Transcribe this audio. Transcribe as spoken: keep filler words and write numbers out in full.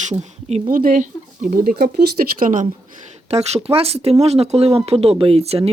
І буде, і буде капусточка нам. Так що квасити можна, коли вам подобається. Не